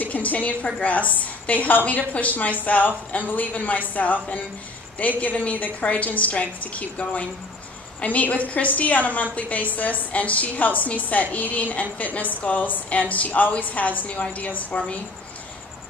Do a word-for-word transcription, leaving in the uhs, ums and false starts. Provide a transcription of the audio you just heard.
To continue to progress. They help me to push myself and believe in myself, and they've given me the courage and strength to keep going. I meet with Christy on a monthly basis, and she helps me set eating and fitness goals, and she always has new ideas for me.